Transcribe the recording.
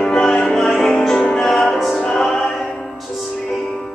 Night, my angel, now it's time to sleep.